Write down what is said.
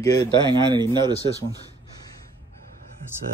Good. Dang, I didn't even notice this one. That's